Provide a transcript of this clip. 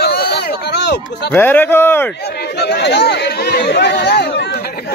Very good.